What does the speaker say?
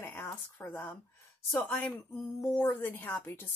Ask for them. So I'm more than happy to.